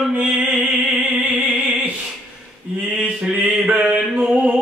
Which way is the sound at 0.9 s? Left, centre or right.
Right.